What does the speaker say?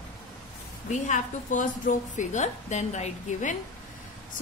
We have to first draw figure, then write given.